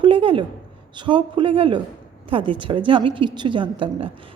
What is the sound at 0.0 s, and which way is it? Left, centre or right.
A woman's voice, right.